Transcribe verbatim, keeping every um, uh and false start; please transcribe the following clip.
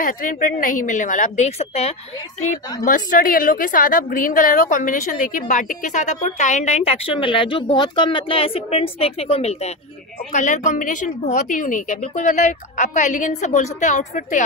बेहतरीन प्रिंट नहीं मिलने वाला। आप देख सकते हैं कि मस्टर्ड येलो के साथ आप ग्रीन कलर का कॉम्बिनेशन देखिए, बाटिक के साथ आपको tie and dye texture मिल रहा है, जो बहुत कम मतलब ऐसे प्रिंट्स देखने को मिलते हैं। और कलर कॉम्बिनेशन बहुत ही यूनिक है, बिल्कुल मतलब आपका एलिगेंस से बोल सकते हैं आउटफिट तैयार।